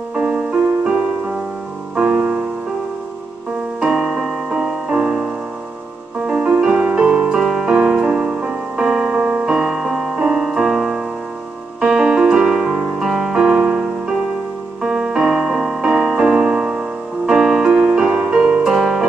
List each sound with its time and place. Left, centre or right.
0.1 s music: centre
2.0 s music: right
3.8 s music: centre
4.8 s music: centre
6.2 s music: centre
7.3 s music: centre
12.4 s music: centre